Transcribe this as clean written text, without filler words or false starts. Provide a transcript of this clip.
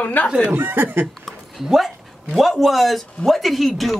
Nothing. What did he do?